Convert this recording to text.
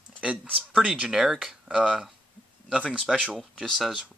It's pretty generic, nothing special, just says